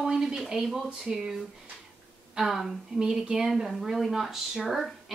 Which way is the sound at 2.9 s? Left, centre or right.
Centre.